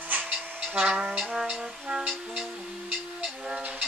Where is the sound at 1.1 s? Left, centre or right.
Centre.